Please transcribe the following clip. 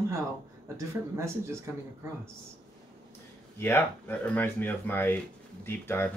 Somehow a different message is coming across. Yeah, that reminds me of my deep dive.